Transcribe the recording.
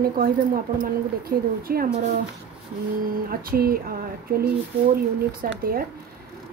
କହିବେ, ମୁଁ ଆପଣମାନଙ୍କୁ ଦେଖାଇ ଦେଉଛି। ଆମର ଅଛି, actually four units are there.